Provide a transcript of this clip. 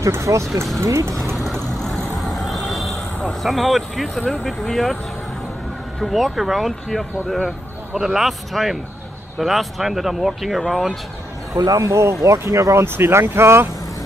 To cross the street. Oh, somehow it feels a little bit weird to walk around here for the last time. The last time that I'm walking around Colombo, walking around Sri Lanka.